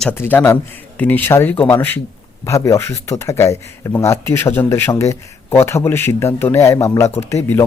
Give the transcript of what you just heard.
ছাত্রী জানান, তিনি শারীরিক ও মানসিকভাবে অসুস্থ থাকায় এবং আত্মীয় স্বজনদের সঙ্গে কথা বলে সিদ্ধান্ত নেয় মামলা করতে বিলম্ব।